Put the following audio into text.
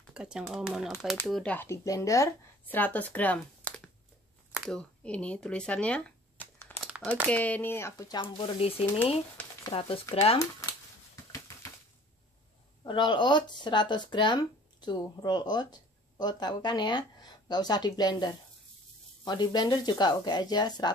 Kacang almond apa itu udah di blender 100 gram. Tuh, ini tulisannya. Oke, ini aku campur di sini 100 gram. Roll oat 100 gram. Tuh, roll oat. Oh, tahu kan ya? Nggak usah di blender. Mau di blender juga oke aja.